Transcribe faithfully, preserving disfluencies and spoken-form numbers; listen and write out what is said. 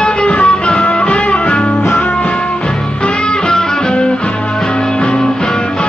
(no speech)